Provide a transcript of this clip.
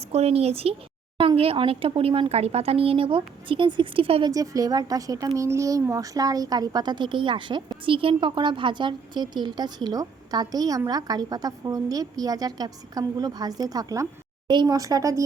করে নিয়েছি। সঙ্গে অনেকটা পরিমাণ কারি পাতা নিয়ে নেব। চিকেন 65-এর যে ফ্লেভারটা সেটা মেনলি এই মশলা আর এই কারি পাতা থেকেই আসে। চিকেন পকোড়া ভাজার যে তেলটা ছিল তাতেই আমরা কারি পাতা ফোড়ন দিয়ে পেঁয়াজ আর ক্যাপসিকামগুলো ভাজতে থাকলাম। এই মশলাটা দিয়ে।